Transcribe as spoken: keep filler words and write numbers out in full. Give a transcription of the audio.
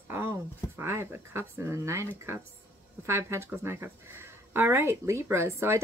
Oh, Five of Cups and the Nine of Cups. The Five of Pentacles, Nine of Cups. All right, Libras. So I